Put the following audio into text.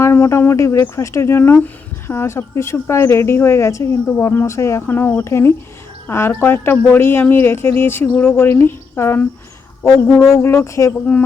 আর মোটামুটি ব্রেকফাস্টের জন্য সব কিছু প্রায় রেডি হয়ে গেছে, কিন্তু বরমশাই এখনও ওঠেনি। আর কয়েকটা বড়ি আমি রেখে দিয়েছি, গুঁড়ো করিনি, কারণ ও গুঁড়োগুলো খেয়ে।